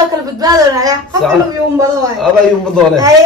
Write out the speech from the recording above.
Kala badbaadonaya qof inuu yuumbado waay. Adaa yumba doone.